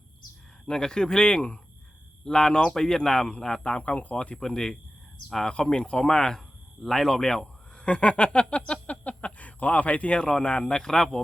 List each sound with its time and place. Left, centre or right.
0.7 s speech: centre